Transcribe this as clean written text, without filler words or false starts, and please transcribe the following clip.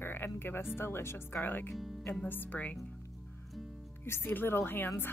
And give us delicious garlic in the spring. You see little hands.